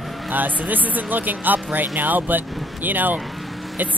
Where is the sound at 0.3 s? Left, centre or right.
Right.